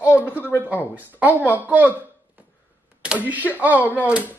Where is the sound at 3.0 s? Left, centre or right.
Centre.